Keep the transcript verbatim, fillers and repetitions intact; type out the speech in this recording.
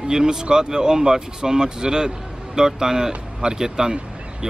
yirmi squat ve on barfix olmak üzere dört tane hareketten.